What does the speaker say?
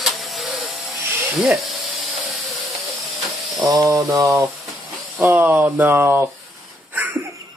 Shit. Oh no. Oh no.